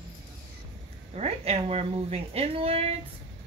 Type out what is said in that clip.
All right, and we're moving inwards.